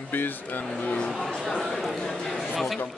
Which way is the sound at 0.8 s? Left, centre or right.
Left.